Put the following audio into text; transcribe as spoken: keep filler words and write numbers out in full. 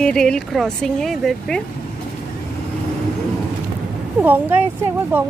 ये rail crossing है इधर पे। गंगा এসছে একবার।